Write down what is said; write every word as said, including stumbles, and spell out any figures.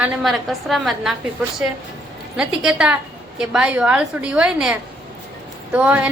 આને મારે કચરામાં જ નાખવી પડશે. નથી કહેતા કે બાયું આળસુડી હોય ને તો.